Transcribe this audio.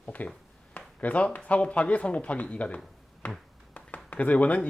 오케이. 그래서 4 곱하기 3 곱하기 2가 되고. 그래서 이거는.